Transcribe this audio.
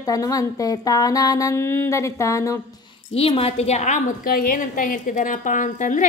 ತನುವಂತೆ ತಾನಾನಂದನಿ ತಾನು. ಈ ಮಾತಿಗೆ ಆ ಮುದ್ಕ ಏನಂತ ಹೇಳ್ತಿದ್ದಾನಪ್ಪ ಅಂತಂದರೆ.